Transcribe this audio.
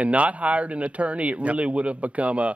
And not hired an attorney, it really would have become a